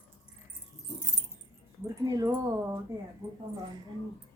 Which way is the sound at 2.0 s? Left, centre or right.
Centre.